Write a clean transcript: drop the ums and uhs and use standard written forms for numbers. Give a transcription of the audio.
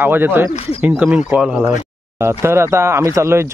आवाज येतोय, incoming call आला आहे. तर आता आम्ही चाललोय.